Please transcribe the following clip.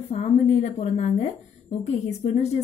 ஃபேமிலியில் பிறந்தாங்க. Okay, he's finished.